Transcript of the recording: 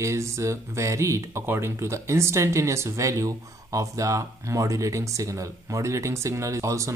is varied according to the instantaneous value of the modulating signal. Modulating signal is also